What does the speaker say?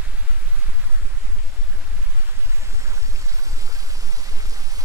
(no speech)